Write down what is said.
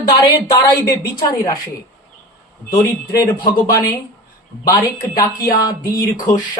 দ্বারে দাঁড়াইবে বিচারের আসে। দরিদ্রের ভগবানে বারেক ডাকিয়া দীর্ঘ।